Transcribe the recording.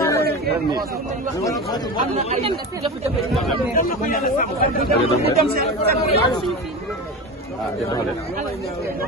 Am na ay jafe-jafe yoo xam ne. Ah, doxalee.